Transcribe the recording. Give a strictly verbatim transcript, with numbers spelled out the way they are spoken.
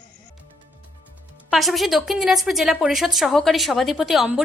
পাশাপাশি দক্ষিণ দিনাজপুর জেলা পরিষদ সহকারী সভাধিপতি অম্বর।